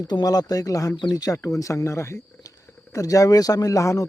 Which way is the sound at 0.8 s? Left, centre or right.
Left.